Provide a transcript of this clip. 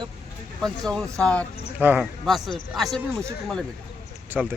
55, 60, हां हां 62 अशा बी म्हशी तुम्हाला भेटतील. चालतंय.